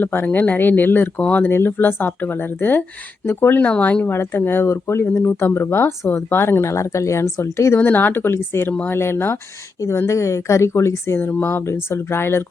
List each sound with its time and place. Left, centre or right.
0.0 s speech: left
1.5 s speech: left
3.7 s speech: centre; by 7.8 s left
7.8 s speech: left